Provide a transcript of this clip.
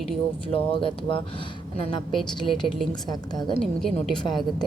Video, vlog ಅಥವಾ ನನ್ನ page related links ಹಾಕಿದಾಗ ನಿಮಗೆ ನೋಟಿಫೈ ಆಗುತ್ತೆ.